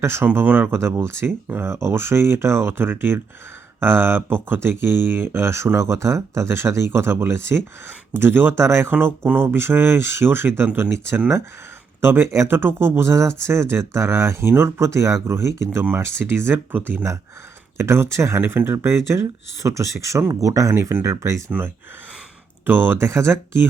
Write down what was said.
একটা সম্ভাবনার কথা বলছি। অবশ্যই এটা অথরিটির পক্ষ থেকেই শোনা কথা, তাদের সাথেই কথা বলেছি। যদিও তারা এখনও কোনো বিষয়ে শিওর সিদ্ধান্ত নিচ্ছেন না, তবে এতটুকু বোঝা যাচ্ছে যে তারা হিনোর প্রতি আগ্রহী, কিন্তু মার্সিডিজের প্রতি না। এটা হচ্ছে হানিফ এন্টারপ্রাইজের ছোট সেকশন, গোটা হানিফ এন্টারপ্রাইজ নয়। তো দেখা যাক কি।